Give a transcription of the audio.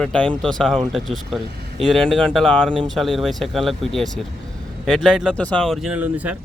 టైంతో సహా ఉంటుంది, చూసుకోరి. ఇది 2 గంటల 6 నిమిషాలు 20 సెకండ్లకు క్విట్ చేసిర్రు. హెడ్ లైట్లతో సహా ఒరిజినల్ ఉంది సార్.